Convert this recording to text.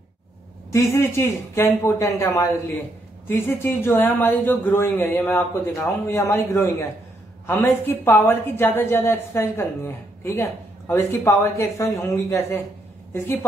तीसरी चीज क्या इंपॉर्टेंट है हमारे लिए, तीसरी चीज जो है हमारी जो ग्रोइंग है, ये मैं आपको दिखाऊं, ये हमारी ग्रोइंग है। हमें इसकी पावर की ज्यादा से ज्यादा एक्सरसाइज करनी है, ठीक है। अब इसकी पावर की एक्सरसाइज होंगी कैसे, इसकी